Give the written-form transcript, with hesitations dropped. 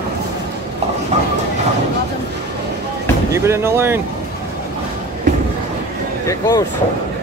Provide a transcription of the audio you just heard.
Keep it in the lane. Get close.